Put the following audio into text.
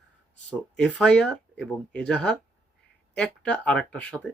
So FIR এবং এজাহার একটা আরেকটার সাথে।